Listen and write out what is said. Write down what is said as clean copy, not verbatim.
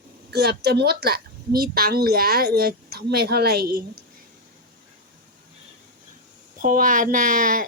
เกือบจะหมดละ มีตังค์เหลือไม่เท่าไหร่เอง เพราะว่าหน้า